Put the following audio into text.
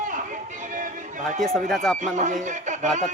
भारतीय संविधानाचा अपमान म्हणजे भारतात.